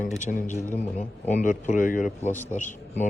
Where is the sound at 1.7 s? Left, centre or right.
Left.